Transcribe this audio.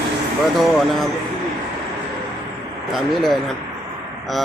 เบอร์โทรนะครับ ตามนี้เลยนะครับ